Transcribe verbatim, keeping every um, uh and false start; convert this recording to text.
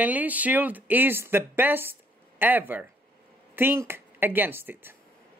Shield is the best ever. Think against it.